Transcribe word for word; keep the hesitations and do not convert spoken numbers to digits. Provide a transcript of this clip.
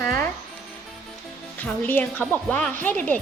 เขาเรียงเขาบอกว่าให้เด็ก